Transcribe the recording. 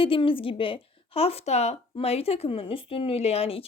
Dediğimiz gibi hafta mavi takımın üstünlüğüyle yani